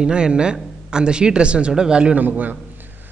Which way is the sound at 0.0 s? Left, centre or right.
Centre.